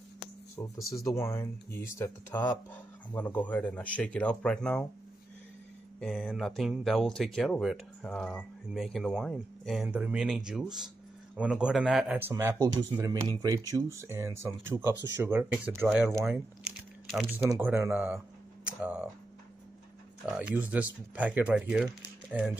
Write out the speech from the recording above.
So this is the wine yeast at the top. I'm gonna go ahead and shake it up right now, and I think that will take care of it in making the wine. And the remaining juice, I'm gonna go ahead and add some apple juice and the remaining grape juice and some 2 cups of sugar. Makes a drier wine. I'm just gonna go ahead and use this packet right here and